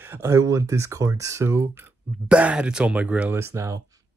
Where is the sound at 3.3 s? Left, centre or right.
Right.